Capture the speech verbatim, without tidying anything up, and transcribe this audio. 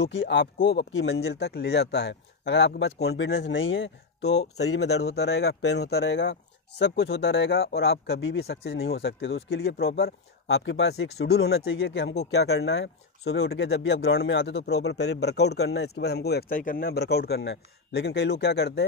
जो कि आपको आपकी मंजिल तक ले जाता है। अगर आपके पास कॉन्फिडेंस नहीं है तो शरीर में दर्द होता रहेगा, पेन होता रहेगा, सब कुछ होता रहेगा और आप कभी भी सक्सेस नहीं हो सकते। तो उसके लिए प्रॉपर आपके पास एक शेड्यूल होना चाहिए कि हमको क्या करना है। सुबह उठ के जब भी आप ग्राउंड में आते हो तो प्रॉपर पहले वर्कआउट करना है, इसके बाद हमको एक्सरसाइज करना है, वर्कआउट करना है। लेकिन कई लोग क्या करते हैं।